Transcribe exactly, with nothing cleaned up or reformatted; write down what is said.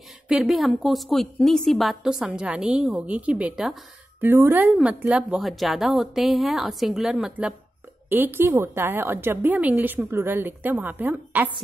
फिर भी हमको उसको इतनी सी बात तो समझानी ही होगी कि बेटा प्लूरल मतलब बहुत ज़्यादा होते हैं और सिंगुलर मतलब एक ही होता है, और जब भी हम इंग्लिश में प्लूरल लिखते हैं वहां पे हम एस।